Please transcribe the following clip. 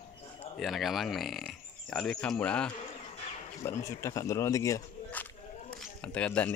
යන ගමන් මේ යාළුවෙක් හම්බුණා. බලමු චුට්ටක් අඳුරනවද කියලා. මතකද දන්නේ.